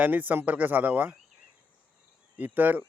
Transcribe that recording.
त्यांनीच संपर्क साधावा. इतर.